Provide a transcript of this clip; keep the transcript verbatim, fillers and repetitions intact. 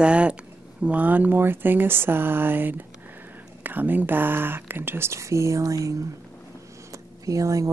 Set one more thing aside, coming back and just feeling, feeling.